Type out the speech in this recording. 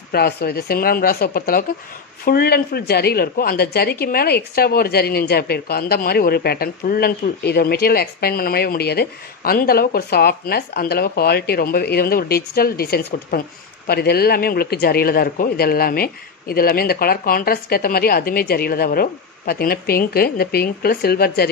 Brasso. இது Simran brasso பொறுத்தளவுக்கு full and full ஜரியில் இருக்கும். அந்த ஜரிக்கு மேலே எக்ஸ்ட்ராவாக ஒரு ஜரி நெஞ்சா எப்படி இருக்கும், அந்த மாதிரி ஒரு pattern. Full and full இதோட மெட்டீரியல் எக்ஸ்பிளைன் பண்ணவே முடியாது. அந்த அளவுக்கு ஒரு சாஃப்ட்னஸ், அந்த அளவுக்கு குவாலிட்டி ரொம்ப. இது வந்து ஒரு டிஜிட்டல் டிசைன்ஸ் கொடுத்துருப்பாங்க பாரு. இது எல்லாமே உங்களுக்கு ஜரியில் தான் இருக்கும். இது எல்லாமே இந்த கலர் கான்ட்ராஸ்ட்க்கு ஏற்ற மாதிரி அதுவுமே ஜரியில் தான் வரும். பார்த்தீங்கன்னா பிங்க்கு, இந்த பிங்க்கில் சில்வர் ஜரி.